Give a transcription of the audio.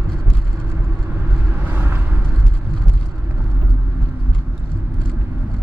(no speech)